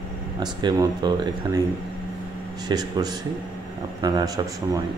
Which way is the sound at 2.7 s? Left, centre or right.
Centre.